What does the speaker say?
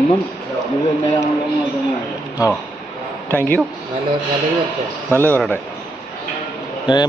എന്നും ഇത് തന്നെ. ആ, thank you. നല്ലത് വരട്ടെ. നല്ലത് വരട്ടെ.